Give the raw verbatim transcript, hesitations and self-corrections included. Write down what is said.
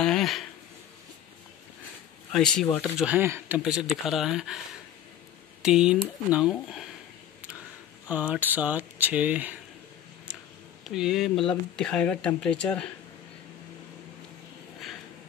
है। IC water जो है टेम्परेचर दिखा रहा है तीन नौ आठ सात छः। तो ये मतलब दिखाएगा टेम्परेचर।